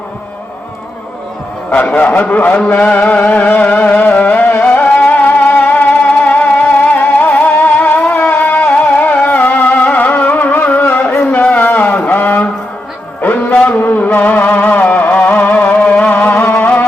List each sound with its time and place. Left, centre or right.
1.7 s a man's voice: centre
2.6 s music: centre
11.3 s a sound: left
13.2 s music: left